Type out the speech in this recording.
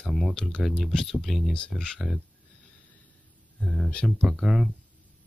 Тамо только одни преступления совершает. Всем пока.